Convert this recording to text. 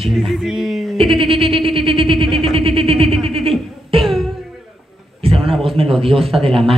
Chinga. Y sonó una voz melodiosa de la